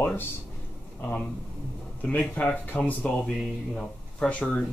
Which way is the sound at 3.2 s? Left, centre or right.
Centre.